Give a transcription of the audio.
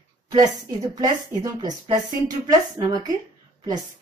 Plus, இது plus, இதுவும் plus, plus into plus நமக்கு பிளஸ்.